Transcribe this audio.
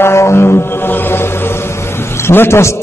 Let us.